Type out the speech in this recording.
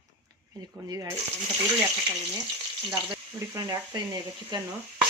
ಇದಕ್ಕೆ ಒಂದು ಸ್ವಲ್ಪ ಈರುಳ್ಳಿ ಹಾಕೋತಾ ಇದ್ದೀನಿ, ಒಂದು ಅರ್ಧ. ನೋಡಿ ಫ್ರೆಂಡ್, ಹಾಕ್ತಾ ಇದ್ದೀನಿ ಈಗ ಚಿಕನ್ನು.